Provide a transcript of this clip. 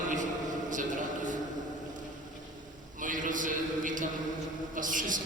Zebranych. Moi drodzy, witam Was wszystkich.